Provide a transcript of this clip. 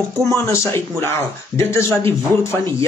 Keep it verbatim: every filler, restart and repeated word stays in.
Bekommernisse uit moet haal. Dit is wat die woord van die